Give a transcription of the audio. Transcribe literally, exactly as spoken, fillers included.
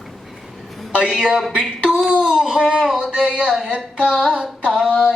ಅಯ್ಯ ಬಿಟ್ಟು ಹೋದೆಯ ಹೆತ್ತ ತಾಯಿ.